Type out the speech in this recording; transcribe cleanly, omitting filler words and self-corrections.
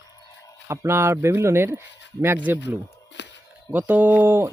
আপনার বেবিলনের ম্যাকজে ব্লু। গত